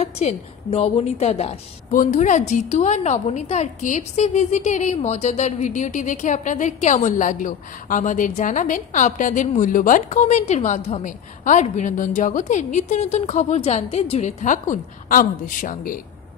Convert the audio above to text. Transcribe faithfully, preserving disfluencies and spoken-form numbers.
পাচ্ছেন নবনীতা দাস। বন্ধুরা, জিতু আর নবনীতার কেএফসি ভিজিটের এই মজাদার ভিডিওটি দেখে আপনাদের কেমন লাগলো আমাদের জানাবেন আপনাদের মূল্যবান কমেন্টের মাধ্যমে। আর বিনোদন জগতের নিত্য নতুন খবর জানতে জুড়ে থাকুন আমাদের সঙ্গে।